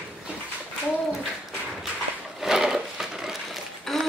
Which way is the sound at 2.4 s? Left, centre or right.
Centre.